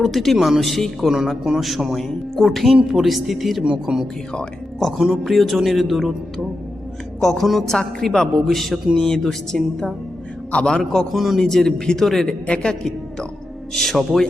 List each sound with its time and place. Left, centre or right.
0.0 s a woman's voice: centre
3.6 s speech: centre
5.2 s a woman's voice: centre
7.2 s a woman's voice: centre
7.8 s a woman's voice: centre
10.5 s speech: centre
11.1 s a woman's voice: centre
11.3 s speech: centre
13.7 s speech: centre